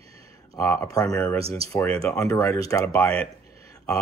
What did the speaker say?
a primary residence for you. The underwriter's got to buy it.